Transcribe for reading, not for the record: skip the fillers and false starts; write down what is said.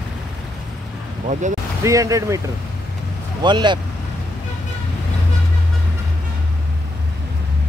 बहुत ज़्यादा। 300 metre 1 lap.